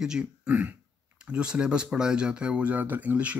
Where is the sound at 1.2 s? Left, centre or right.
Centre.